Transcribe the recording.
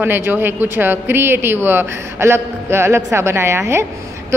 जो है कुछ क्रिएटिव अलग अलग सा बनाया है। तो।